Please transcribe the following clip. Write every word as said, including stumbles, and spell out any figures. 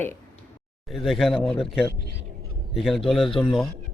এই দেখেন আমাদের ক্ষেত, এখানে জলের জন্য।